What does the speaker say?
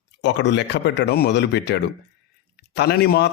ఒకడు లెక్క పెట్టడం మొదలుపెట్టాడు. తనని.